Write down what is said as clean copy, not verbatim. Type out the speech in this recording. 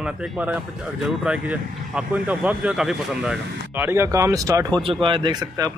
तो एक बार यहाँ पे ज़रूर ट्राई कीजिए, आपको इनका वर्क जो है काफ़ी पसंद आएगा। गाड़ी का काम स्टार्ट हो चुका है, देख सकते हैं आप।